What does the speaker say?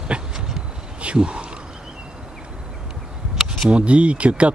On dit que